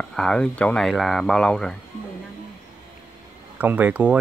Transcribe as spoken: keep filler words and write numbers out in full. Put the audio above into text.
Ở chỗ này là bao lâu rồi? mười năm. Công việc của.